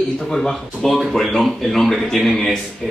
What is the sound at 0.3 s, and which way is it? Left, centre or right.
Speech, centre.